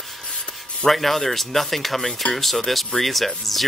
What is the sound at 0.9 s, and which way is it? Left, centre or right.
Speech, centre.